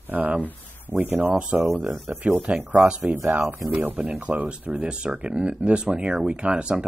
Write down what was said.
We can also, the fuel tank crossfeed valve can be opened and closed through this circuit. And this one here, we kind of